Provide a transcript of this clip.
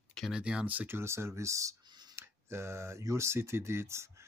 Canadian Security Service, your city did.